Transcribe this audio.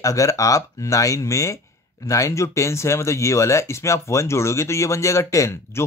अगर आप 9 में 9 जो टेंस है, मतलब ये वाला है, इसमें आप 1 जोड़ोगे तो ये बन जाएगा 10, जो।